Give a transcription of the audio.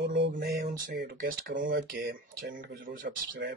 लोग नए हैं उनसे रिक्वेस्ट करूंगा कि चैनल को ज़रूर सब्सक्राइब।